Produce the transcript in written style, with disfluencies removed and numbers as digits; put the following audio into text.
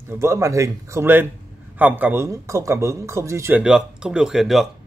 Vỡ màn hình không lên, hỏng cảm ứng, không cảm ứng, không di chuyển được, không điều khiển được.